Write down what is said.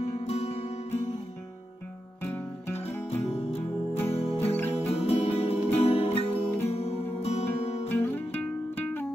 (no speech)